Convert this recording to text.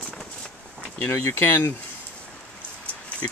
You know, you can